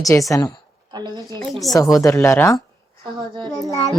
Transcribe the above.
చేశాను. సహోదరులారా,